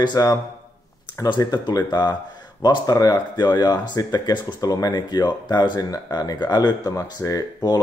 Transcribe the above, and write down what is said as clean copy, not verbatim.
Lisää. No sitten tuli tämä vastareaktio ja sitten keskustelu menikin jo täysin niin älyttömäksi.